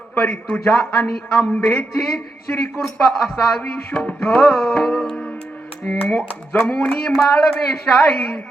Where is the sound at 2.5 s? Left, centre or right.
Left.